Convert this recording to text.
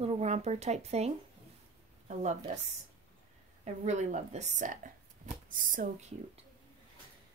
Little romper type thing. I love this. I really love this set. So cute.